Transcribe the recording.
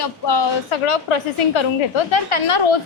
सगळं प्रोसेसिंग करून घेतो, तर त्यांना रोज.